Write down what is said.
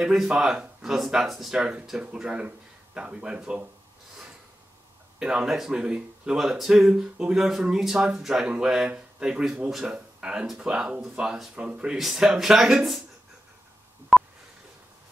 They breathe fire, because that's the stereotypical dragon that we went for. In our next movie, Luella 2, we'll be going for a new type of dragon where they breathe water and put out all the fires from the previous set of dragons.